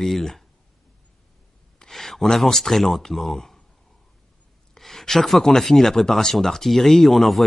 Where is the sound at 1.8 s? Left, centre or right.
Centre.